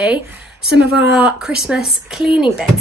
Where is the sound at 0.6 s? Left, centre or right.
Right.